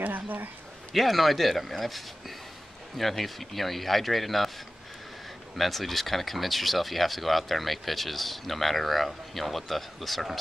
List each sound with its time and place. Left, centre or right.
0.0 s speech: right
0.9 s speech: centre
5.6 s speech: centre